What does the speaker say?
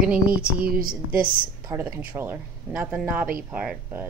You're going to need to use this part of the controller, not the knobby part, but.